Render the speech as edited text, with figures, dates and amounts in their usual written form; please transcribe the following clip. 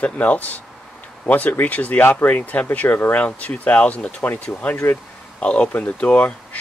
It melts. Once it reaches the operating temperature of around 2000 to 2200, I'll open the door,